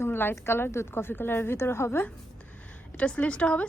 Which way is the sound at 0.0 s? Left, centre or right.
Left.